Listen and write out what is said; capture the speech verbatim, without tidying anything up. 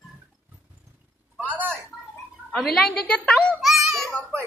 ឲ្យវាលេងតិចទៀតទៅ។